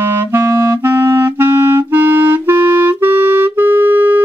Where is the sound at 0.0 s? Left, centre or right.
Right.